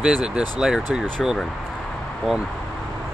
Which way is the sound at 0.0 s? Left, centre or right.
Centre.